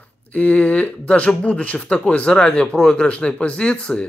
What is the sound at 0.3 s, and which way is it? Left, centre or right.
Speech, left.